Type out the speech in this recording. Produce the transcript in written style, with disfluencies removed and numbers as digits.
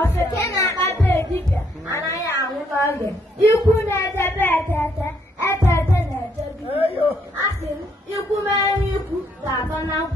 Ofeke na-akpa be dibịa anaghị anwụ n'oge. Ikwu na-ejebe etete, etete na-ejebe ikwu. Asị m, ikwu mere ikwu ga-atọ na.